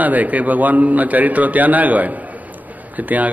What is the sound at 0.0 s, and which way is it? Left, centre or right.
A man's voice, right.